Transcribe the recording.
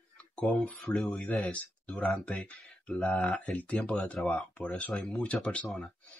con fluidez durante el tiempo de trabajo. Por eso hay muchas personas